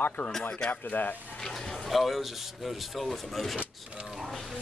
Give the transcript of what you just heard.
Locker room like after that? Oh, it was just filled with emotions.